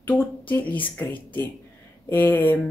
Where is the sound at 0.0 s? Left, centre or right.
Left.